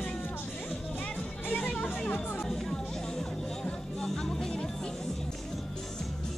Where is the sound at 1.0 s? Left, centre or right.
Left.